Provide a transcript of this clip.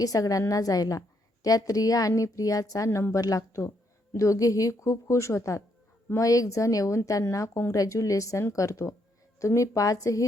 सगळ्यांना जायला. त्यात रिया आणि प्रियाचा नंबर लागतो. दोघेही खूप खुश होतात. मग एक जण येऊन त्यांना कॉंग्रॅच्युलेशन करतो. तुम्ही पाचही.